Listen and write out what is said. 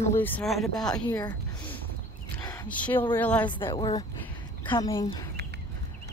Loose right about here. She'll realize that we're coming.